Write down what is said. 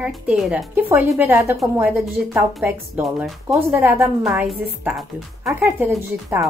Carteira, que foi liberada com a moeda digital PEX Dollar, considerada mais estável. A carteira digital